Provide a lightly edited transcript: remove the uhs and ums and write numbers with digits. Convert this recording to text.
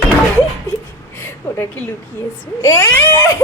ওটা কি লুকিয়েছে?